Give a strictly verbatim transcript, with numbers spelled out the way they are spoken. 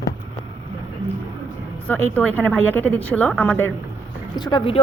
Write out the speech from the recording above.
So এই তো এখানে ভাইয়া কেটে দিচ্ছিল, আমাদের কিছুটা ভিডিও।